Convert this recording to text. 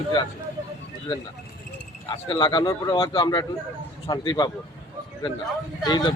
আছে, বুঝলেন না? আজকে লাগানোর পরে হয়তো আমরা একটু শান্তি পাবো, বুঝলেন না? এই।